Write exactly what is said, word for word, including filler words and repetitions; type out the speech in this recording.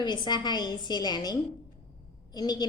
Visakha easy learning. இன்றைக்கி.